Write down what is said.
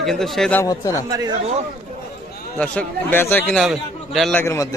কিন্তু সেই দাম হচ্ছে না। দর্শক, বেচা কিনা হবে 1.5 লাখের মধ্যে।